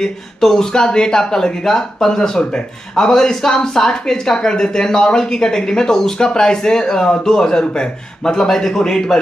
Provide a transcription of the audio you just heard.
तो उसका रेट आपका लगेगा 1500 रुपये। अब अगर इसका हम 60 पेज का कर देते हैं नॉर्मल की कैटेगरी में, तो उसका प्राइस है 2000 रुपये। मतलब भाई देखो रेट बढ़।